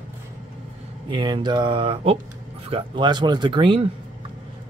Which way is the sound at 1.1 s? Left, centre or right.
Centre.